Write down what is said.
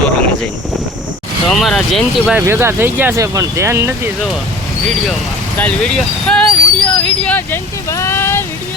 શોરૂમે જઈને. તો અમારા જયંતિભાઈ ભેગા થઈ ગયા છે, પણ ધ્યાન નથી. જો વિડીયોમાં કાલ video, video, video, Jayantibhai video.